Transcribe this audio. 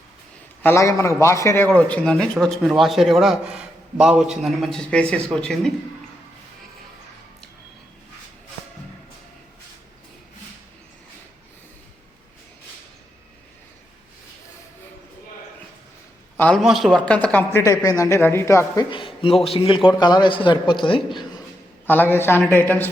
అలాగే మనకు wash area కూడా వచ్చిందండి. చూడొచ్చు మీరు, వాష్ ఏరియా కూడా బాగా వచ్చిందండి, మంచి స్పేసియస్గా వచ్చింది. ఆల్మోస్ట్ వర్క్ అంతా కంప్లీట్ అయిపోయిందండి, ready to occupy. ఇంకొక single coat colour వేస్తే సరిపోతుంది. అలాగే శానిటరీ ఐటమ్స్.